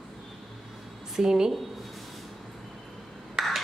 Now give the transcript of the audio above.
சீனி.